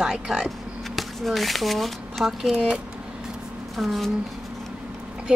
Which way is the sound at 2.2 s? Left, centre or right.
Centre.